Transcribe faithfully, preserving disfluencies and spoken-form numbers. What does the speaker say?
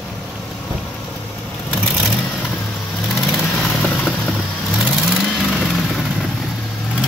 (no speech)